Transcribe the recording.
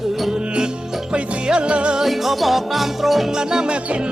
อื่น ไปเสียเลยขอบอกตามตรงแล้วนะแม่พิน